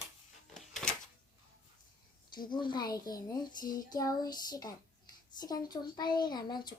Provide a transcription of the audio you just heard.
누군가에게는 즐거운 시간. 시간 좀 빨리 가면.